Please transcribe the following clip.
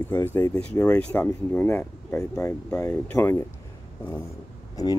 Because they already stopped me from doing that by towing it. I mean,